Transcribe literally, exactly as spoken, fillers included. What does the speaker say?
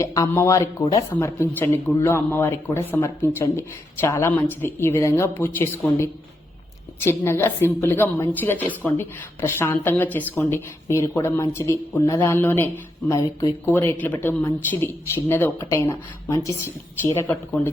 అమ్మవారికి కూడా సమర్పించండి. గుళ్ళో అమ్మవారికి కూడా సమర్పించండి, చాలా మంచిది. ఈ విధంగా పూజ చేసుకోండి. చిన్నగా సింపుల్గా మంచిగా చేసుకోండి, ప్రశాంతంగా చేసుకోండి. మీరు కూడా మంచిది ఉన్నదానిలోనే ఎక్కువ రేట్లు పెట్టి మంచిది చిన్నది ఒకటైనా మంచి చీర కట్టుకోండి.